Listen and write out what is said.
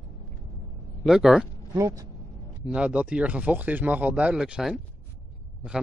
Leuk hoor. Klopt. Nou, dat hier gevochten is mag wel duidelijk zijn. We gaan